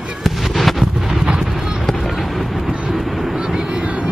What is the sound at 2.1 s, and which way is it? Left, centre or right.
Vehicle, centre.